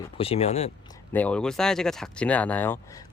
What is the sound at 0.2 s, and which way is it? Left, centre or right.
Speech, left.